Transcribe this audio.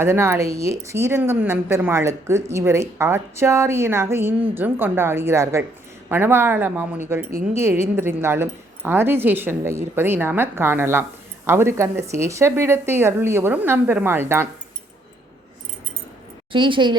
அதனாலேயே ஸ்ரீரங்கம் நம்பெருமாளுக்கு இவரை ஆச்சாரியனாக இன்றும் கொண்டாடுகிறார்கள். மணவாள மாமுனிகள் எங்கே எழுந்திருந்தாலும் ஆதிசேஷனில் இருப்பதை நாம் காணலாம். அவருக்கு அந்த சேஷபீடத்தை அருளியவரும் நம்பெருமாள் தான். ஸ்ரீசைல.